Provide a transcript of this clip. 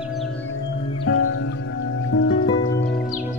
(no speech)